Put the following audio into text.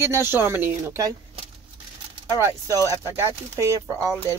Getting that Charmin in, okay? All right, so after I got through paying for all of that,